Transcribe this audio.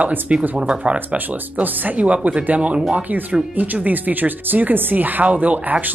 And speak with one of our product specialists. They'll set you up with a demo and walk you through each of these features so you can see how they'll actually